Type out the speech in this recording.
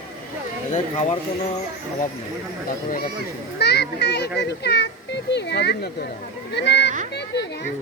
এদের খাওয়ার কোনো অভাব নেই, তারপরে এরা খুশি না। স্বাধীন না তো এরা।